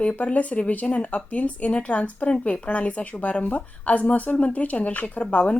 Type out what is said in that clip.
Paperless Revision and Appeals in a Transparent Way प्रणालीचा शुभारंभ आज महसूल मंत्री चंद्रशेखर बावनकुळे.